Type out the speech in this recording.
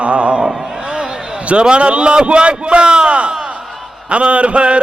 জবান আল্লাহু আকবার। আমার ভাইয়েরা।